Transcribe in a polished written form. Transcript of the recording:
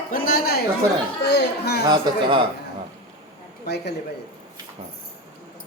पण नाही नाही. तसं नाही. हा, तसं, हा हा. पाय खाली पाहिजे. हा.